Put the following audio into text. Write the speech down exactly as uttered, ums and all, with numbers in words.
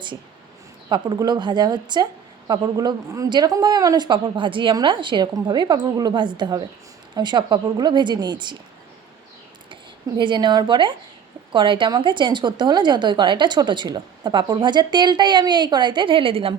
পাঁপড়গুলো ভাজা হচ্ছে। পাঁপড়গুলো যেরকমভাবে মানুষ পাঁপড় ভাজি আমরা সেরকমভাবেই পাঁপড়গুলো ভাজতে হবে। আমি সব পাঁপড়গুলো ভেজে নিয়েছি। ভেজে নেওয়ার পরে কড়াইটা আমাকে চেঞ্জ করতে হলো, যেহেতু ওই কড়াইটা ছোটো ছিল। তা পাঁপড় ভাজার তেলটাই আমি এই কড়াইতে ঢেলে দিলাম।